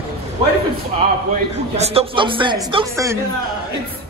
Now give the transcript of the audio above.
What if it's boy? Stop saying. It's.